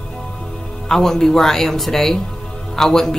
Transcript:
I wouldn't be where I am today. I wouldn't be.